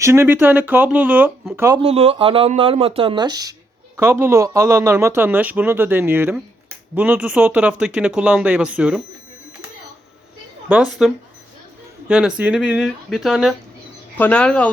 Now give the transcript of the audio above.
Şimdi bir tane kablolu alanlar vatandaş. Kablolu alanlar vatandaş. Bunu da deneyelim. Bunu da sol taraftakini kullandaya basıyorum. Bastım. Yani yeni bir tane panel.